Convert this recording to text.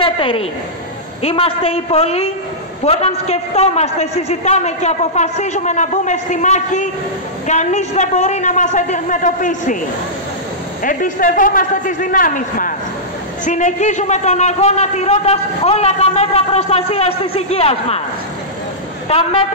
Ιδιαίτεροι. Είμαστε οι πολλοί που όταν σκεφτόμαστε, συζητάμε και αποφασίζουμε να μπούμε στη μάχη, κανείς δεν μπορεί να μας αντιμετωπίσει. Εμπιστευόμαστε τις δυνάμεις μας. Συνεχίζουμε τον αγώνα τηρώντας όλα τα μέτρα προστασίας της υγείας μας. Τα μέτρα